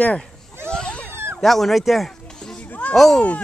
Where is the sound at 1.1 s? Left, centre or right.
Right.